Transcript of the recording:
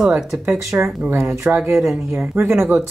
Select the picture, we're going to drag it in here. We're going to go